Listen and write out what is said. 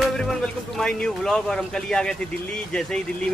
Everyone, welcome to my new vlog. और हम कल ही आ गए थे दिल्ली। जैसे ही दिल्ली।